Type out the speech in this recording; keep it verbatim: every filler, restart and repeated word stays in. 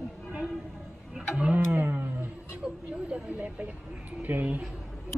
Hmm. Cukup, cukup, jangan banyak-banyak. Oke.